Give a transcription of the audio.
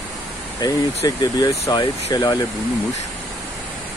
En yüksek debiye sahip şelale buymuş.